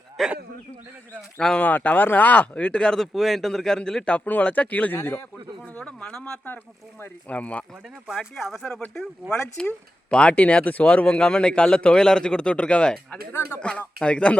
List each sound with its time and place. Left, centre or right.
0.2 s speech: centre
1.4 s speech: centre
1.6 s speech: left
4.9 s speech: left
5.7 s speech: centre
8.0 s speech: centre